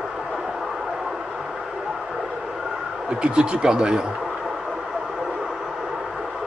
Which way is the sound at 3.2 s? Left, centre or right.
Right.